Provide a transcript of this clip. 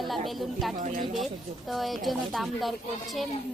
Balloon কাঠি নিবে, তো এর জন্য দাম দর করছে।